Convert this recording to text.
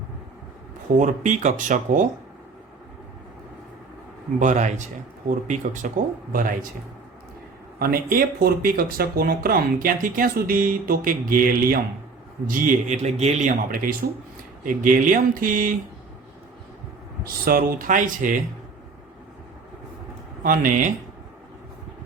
4p કક્ષકો ભરાય છે. 4p કક્ષકો ભરાય છે અને એ 4p કક્ષકોનો ક્રમ ક્યાંથી ક્યાં સુધી? તો કે ગેલિયમ, જીએ એટલે ગેલિયમ આપણે કહીશું, એ ગેલિયમથી શરૂ થાય છે અને